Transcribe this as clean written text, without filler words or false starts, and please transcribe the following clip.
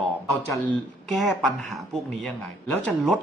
เราจะแก้ปัญหาพวกนี้ยังไง แล้วจะลด